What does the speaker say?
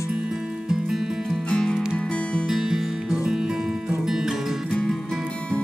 โลกยังต้องหมุน